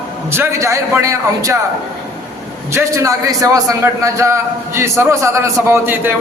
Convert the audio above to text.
जग जाहीरपणे आमच्या ज्येष्ठ नागरिक सेवा संघटनाच्या जी सर्वसाधारण सभा होती, इथे.